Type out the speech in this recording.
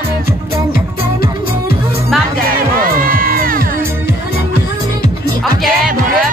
맘대로. 어깨 무릎.